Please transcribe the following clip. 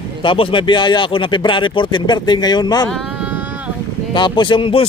Tapos may biyaya ako ng February 14, birthday ngayon, ma'am. Ah, okay. Tapos yung bunso